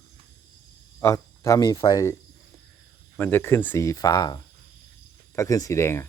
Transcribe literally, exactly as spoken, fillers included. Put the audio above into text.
อ๋อถ้ามีไฟ มันจะขึ้นสีฟ้า ถ้าขึ้นสีแดงอ่ะ